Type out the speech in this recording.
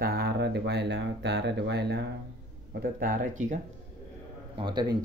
Taara dibaila, taara dibaila, wata taara ciga. Ma wata bin.